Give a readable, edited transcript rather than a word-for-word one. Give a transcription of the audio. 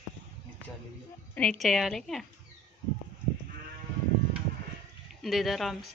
नीचे वाले क्या? दे दे आराम से।